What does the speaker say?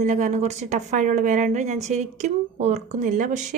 കാരണം കുറച്ച് ടഫായിട്ടുള്ള പേരാണ്ട് ഞാൻ ശരിക്കും ഓർക്കുന്നില്ല. പക്ഷേ.